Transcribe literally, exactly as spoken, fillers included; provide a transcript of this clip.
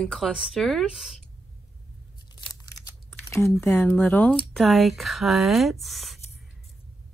Clusters. And then little die cuts.